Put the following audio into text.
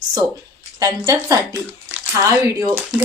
So त्यांच्याचसाठी हा video.